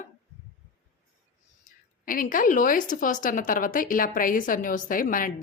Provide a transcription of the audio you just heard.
And ఇంకా lowest first అన్న తర్వాత ఇలా ప్రైజెస్ అన్నీ వస్తాయి. మన.